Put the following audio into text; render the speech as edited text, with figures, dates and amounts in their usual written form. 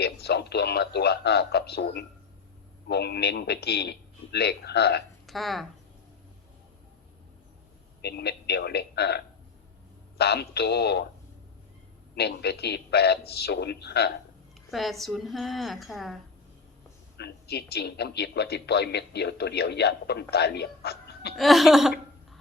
ขสองตัวมาตัว5กับ0วงเน้นไปที่เลข5 ค่ะ เป็นเม็ดเดียวเลข5สามตัว เน้นไปที่805 805ค่ะ ที่จริงทำอิดว่าที่ปล่อยเม็ดเดียวตัวเดียวย่านคนตาเหลียก